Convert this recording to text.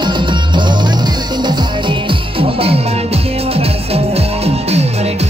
ઓ બાપા ડીજે વગાડશો. અરે.